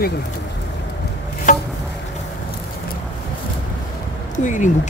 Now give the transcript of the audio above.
계획을 하고 있습니다. 왜 이리.